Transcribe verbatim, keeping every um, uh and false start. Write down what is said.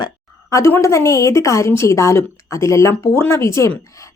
അതുകൊണ്ട് തന്നെ ഏത് കാര്യം ചെയ്താലും അതിലെല്ലാം പൂർണ്ണ വിജയം.